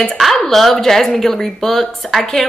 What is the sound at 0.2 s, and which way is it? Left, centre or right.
A woman's voice, centre.